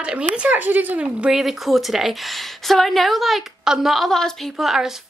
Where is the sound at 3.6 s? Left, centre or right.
Centre.